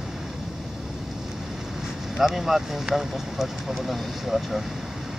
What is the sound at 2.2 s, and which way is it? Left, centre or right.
Speech, centre.